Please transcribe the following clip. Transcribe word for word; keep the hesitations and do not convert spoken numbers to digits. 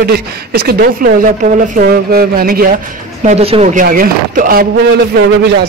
इसके दो फ्लोर है, ऊपर वाला फ्लोर पे मैंने गया, मैं उधर से होके आ गया, तो आप ऊपर वाले फ्लोर पे भी जा।